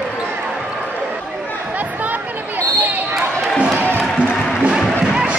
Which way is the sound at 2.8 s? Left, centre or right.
Right.